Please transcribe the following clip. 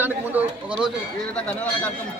ముందు ఒక రోజు ఈ విధంగా అన్నదాన కార్యక్రమం.